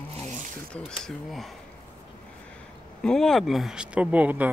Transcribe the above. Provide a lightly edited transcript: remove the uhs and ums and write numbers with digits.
Мало от этого всего. Ну ладно, что Бог даст.